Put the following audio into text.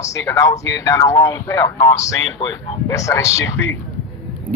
I'm saying? Because I was heading down the wrong path, you know what I'm saying? But that's how that shit be.